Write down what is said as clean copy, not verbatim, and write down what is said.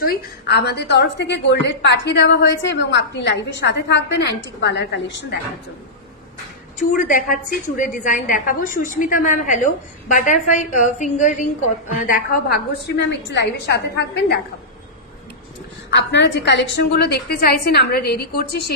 আমাদের তরফ থেকে গোল্ডেড পাঠিয়ে দেওয়া হয়েছে এবং আপনি লাইভের সাথে থাকবেন অ্যান্টিক বালার কালেকশন দেখার জন্য। চূড় দেখাচ্ছি, চূড়ের ডিজাইন দেখাবো। Susmita ma'am hello, butterfly finger ring দেখাও। ভাগ্যশ্রী ম্যাম একটু লাইভের সাথে থাকবেন, দেখাবো। আপনারা যে কালেকশনগুলো দেখতে চাইছেন আমরা রেডি করছি।